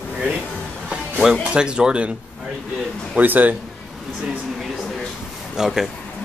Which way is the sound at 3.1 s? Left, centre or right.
Right.